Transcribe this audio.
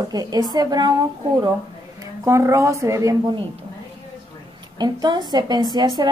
Porque ese brown oscuro con rojo se ve bien bonito. Entonces pensé hacer